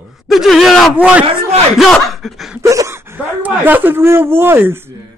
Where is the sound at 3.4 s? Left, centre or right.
Right.